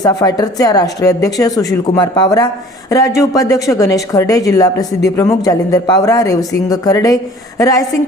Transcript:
फायटर्सचे राष्ट्रीय अध्यक्ष सुशील कुमार पावरा, राज्य उपाध्यक्ष गणेश खर्डे, जिल्हा प्रसिद्धी प्रमुख जालिंदर पावरा, रेवसिंग खर्डे, रायसिंग.